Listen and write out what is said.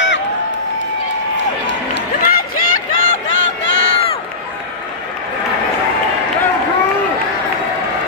Come on, Jack, go, go, go! Go, Drew!